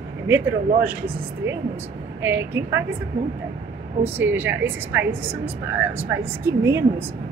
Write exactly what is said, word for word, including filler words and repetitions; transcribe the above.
meteorológicos extremos, é quem paga essa conta. Ou seja, esses países são os, os países que menos